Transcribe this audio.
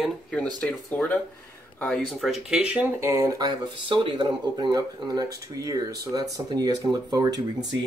Here in the state of Florida. I use them for education, and I have a facility that I'm opening up in the next 2 years, so that's something you guys can look forward to. We can see.